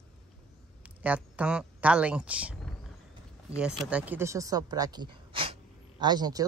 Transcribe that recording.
É a Talente. E essa daqui, deixa eu soprar aqui. Ai, gente, eu